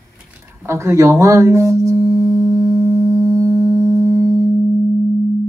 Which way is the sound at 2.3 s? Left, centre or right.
Right.